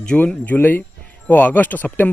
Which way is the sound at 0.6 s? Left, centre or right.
Left.